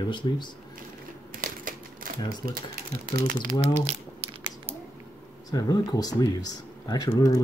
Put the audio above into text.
Other sleeves. Yeah, let's look at those as well. So yeah, really cool sleeves. I actually really, really